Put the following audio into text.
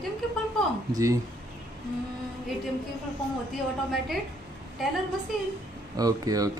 ATM की full form? जी। ATM की full form होती है automated teller machine. Okay.